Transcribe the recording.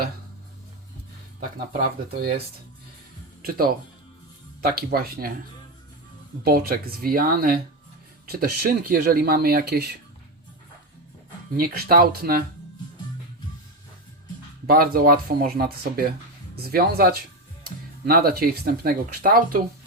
Tak naprawdę to jest, czy to taki właśnie boczek zwijany, czy te szynki, jeżeli mamy jakieś niekształtne. Bardzo łatwo można to sobie związać, nadać jej wstępnego kształtu.